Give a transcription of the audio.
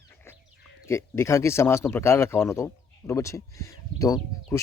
કે રેખાંકિત સમાસનો પ્રકાર લખવાનો હતો, બરોબર છે? તો.